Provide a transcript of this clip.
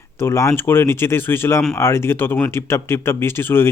তো লাঞ্চ করে নিচেতেই শুয়েছিলাম, আর এদিকে ততক্ষণে টিপটাপ টিপটাপ বৃষ্টি শুরু হয়ে গেছে।